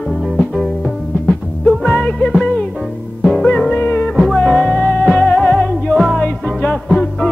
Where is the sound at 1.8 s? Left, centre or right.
Centre.